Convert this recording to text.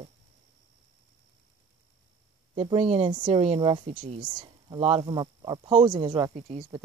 They're bringing in Syrian refugees. A lot of them are posing as refugees, but